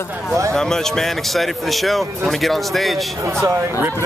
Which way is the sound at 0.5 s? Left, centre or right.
Centre.